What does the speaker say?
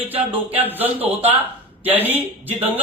डोक्यात जंत होता, त्यांनी जी दंगल.